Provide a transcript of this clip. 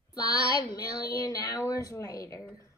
5 million hours later.